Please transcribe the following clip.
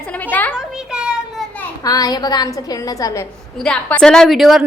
ना बेटा. हा, हे बघा, आमचं खेळणं चालू आहे. उद्या आपण चला व्हिडिओवर.